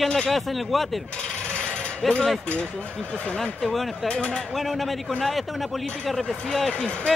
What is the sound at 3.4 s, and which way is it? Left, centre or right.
Speech, centre.